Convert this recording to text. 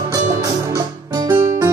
(no speech)